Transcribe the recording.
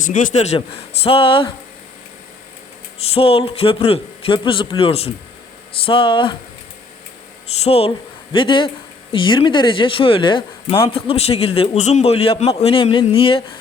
Göstereceğim. Sağ, sol, köprü. Köprü zıplıyorsun. Sağ, sol ve de 20 derece şöyle mantıklı bir şekilde uzun boylu yapmak önemli. Niye?